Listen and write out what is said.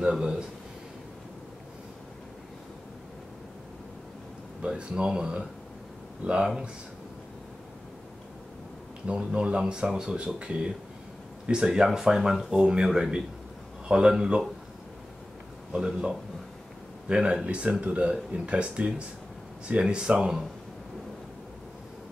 Nervous, but it's normal. Lungs, no lung sound, so it's okay. This is a young 5-month-old male rabbit, Holland Lop. Holland Lop. Then I listen to the intestines, see any sound or not.